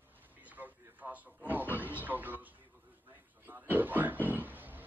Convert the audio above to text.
He spoke to the Apostle Paul, but he spoke to those people whose names are not in the Bible.